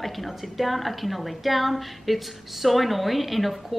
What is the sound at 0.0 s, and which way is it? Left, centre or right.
A woman's voice, centre.